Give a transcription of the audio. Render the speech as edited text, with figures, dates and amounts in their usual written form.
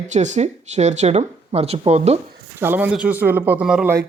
చేసి షేర్ చేయడం మర్చిపోవద్దు. చాలామంది చూసి వెళ్ళిపోతున్నారు, లైక్.